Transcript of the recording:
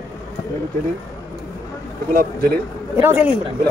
Jelly, গোলাপ jelly, এটাও jelly.